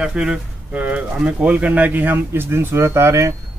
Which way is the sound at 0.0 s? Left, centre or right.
Centre.